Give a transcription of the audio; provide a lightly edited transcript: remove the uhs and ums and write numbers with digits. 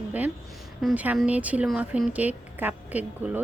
সামনে ছিল muffin cake, cup কেকগুলো।